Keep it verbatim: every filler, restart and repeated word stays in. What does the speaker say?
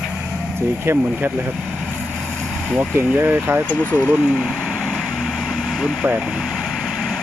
สีเข้มเหมือน Cat เลยครับ หัวเก่งจะคล้ายๆโคมุสุรุ่น รุ่นแปดนะครับ